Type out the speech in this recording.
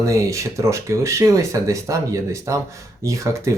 Вони ще трошки лишилися, десь там є, десь там. Їх активно.